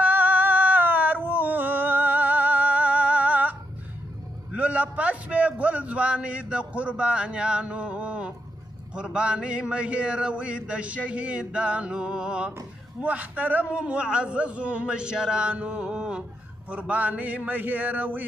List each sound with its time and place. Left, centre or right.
0.0 s a sound: right
4.5 s a man's voice: right
13.7 s a man's voice: centre